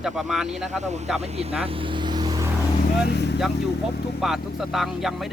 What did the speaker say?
จะประมาณนี้นะครับถ้าผมจำไม่ผิดนะ เงินยังอยู่ครบทุกบาททุกสตางค์ยังไม่